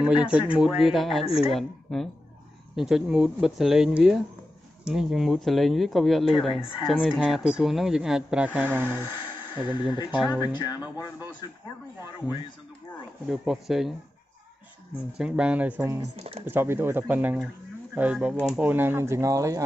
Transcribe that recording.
មកយើងចុច mute វាតើអាចលឺអត់ណា?យើងចុច mute បិទសលេងវានេះយើង mute សលេងវាក៏វាអត់លឺដែរ។ចឹងមានថាទូទស្សន៍ហ្នឹងយើងអាចប្រើការបានហើយហើយយើងបន្ថយមកវិញ Jama, one of the most important waterways in the world. ដូចប៉ុស្តិ៍ផ្សេងអញ្ចឹងបានហើយសូមបញ្ចប់វីដេអូតែប៉ុណ្្នឹងហើយបើបងប្អូនណាមានចម្ងល់អី។